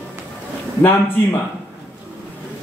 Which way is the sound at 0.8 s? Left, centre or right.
Left.